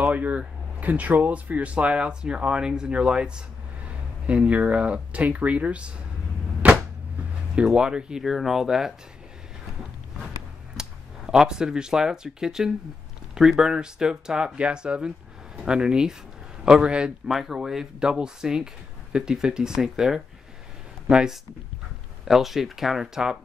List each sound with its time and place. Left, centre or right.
0.0 s speech: centre
6.6 s arrow: centre
7.5 s speech: centre
10.8 s speech: centre